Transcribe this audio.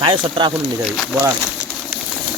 కాయ సొట్ట రాకుండా ఉండేది అది బోరాన్.